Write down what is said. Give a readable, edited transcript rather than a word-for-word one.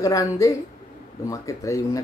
Grande, nomás que trae una.